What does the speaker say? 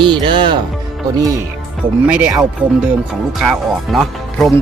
นี่เด้อตัวนี้ผมไม่ได้เอาพรมเดิมของลูกค้าออกเนาะพรม